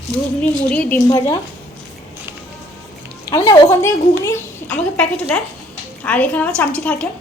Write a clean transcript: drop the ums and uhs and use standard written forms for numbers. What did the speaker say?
ঘুগনি, মুড়ি, ডিম ভাজা। আমি না ওখান থেকে ঘুগনি আমাকে প্যাকেটে দেয়, আর এখানে আমার চামচি থাকে।